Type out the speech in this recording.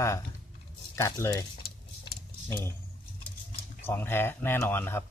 กัดเลย นี่ ของแท้แน่นอนนะครับ